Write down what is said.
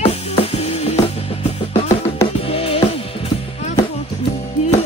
Oh, baby, I want to.